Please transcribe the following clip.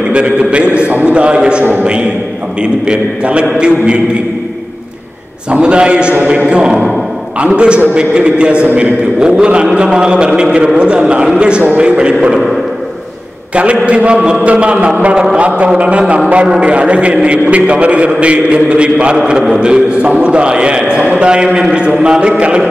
இதற்கு பேர் சமுதாய சோபை அப்படின்னு பேர், கலெக்டிவ் பியூட்டி. சமுதாய சோபைக்கும் அங்க சோபைக்கும் வித்தியாசம் இருக்கு. ஒவ்வொரு அங்கமாக வர்ணிக்கிற போது அந்த அங்க சோபை வெளிப்படும். கலெக்டிவா மொத்தமா நம்மளை பார்த்த உடனே நம்மளுடைய அழகு என்னை எப்படி கவருகிறது என்பதை பார்க்கிற போது சமுதாயம் என்று சொன்னாலே.